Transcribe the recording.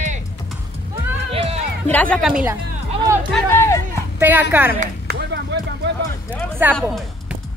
Gracias, Camila. Pega Carmen. Sapo.